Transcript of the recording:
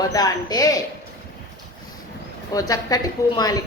గోదా అంటే ఓ చక్కటి పూమాలిక.